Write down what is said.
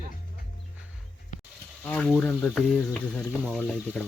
ఆ ఊరంతా తిరిగేసి వచ్చేసరికి మా వాళ్ళు అయితే ఇక్కడ.